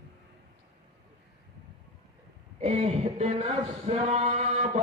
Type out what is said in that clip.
اهدنا الصراط.